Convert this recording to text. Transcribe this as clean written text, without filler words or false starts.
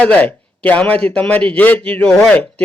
જાય કે આમાંથી તમારી જે ચીજો હોય તે.